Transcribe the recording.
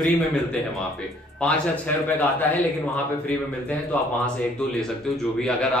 Free में मिलते हैं वहां पे। 5 या 6 रुपए का आता है, लेकिन वहां पे फ्री में मिलते हैं, तो आप वहां से एक दो ले सकते हो जो भी, अगर।